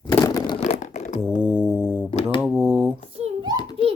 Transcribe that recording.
Oo, bravo. Şimdi.